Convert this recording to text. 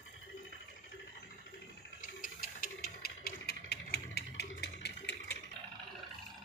(no speech)